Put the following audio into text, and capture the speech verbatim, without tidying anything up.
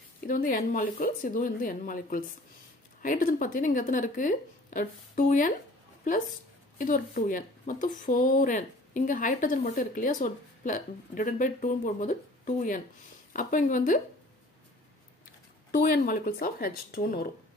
இது வந்து என் மாலிகுல்ஸ், இதுவும் வந்து என் மாலிகுல்ஸ். ஹைட்ரஜன் பார்த்தீங்கன்னா இங்கே எத்தனை இருக்குது? டூ என் ப்ளஸ் இது ஒரு டூ என், மொத்தம் ஃபோர் என். இங்கே ஹைட்ரஜன் மட்டும் இருக்கு இல்லையா? So divided by டூன்னு போடும்போது டூ என். அப்போ இங்கே வந்து two n molecules of H டூன்னு வரும்.